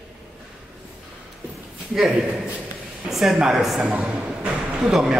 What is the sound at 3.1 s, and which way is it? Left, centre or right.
Speech, centre.